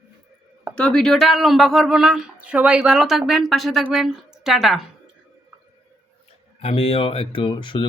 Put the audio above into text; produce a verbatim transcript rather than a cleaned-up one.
তো ভিডিওটা আর লম্বা করব না, সবাই ভালো থাকবেন, পাশে থাকবেন, টাটা। আমিও একটু সুযোগ।